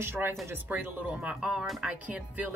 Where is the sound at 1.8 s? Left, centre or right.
Right.